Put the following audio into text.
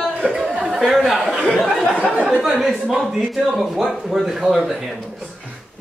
Fair enough. If I may, small detail, but what were the color of the handles?